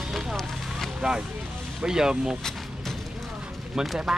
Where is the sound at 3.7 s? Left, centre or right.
Right.